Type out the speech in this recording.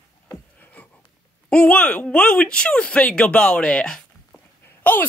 What would you think about it? Oh,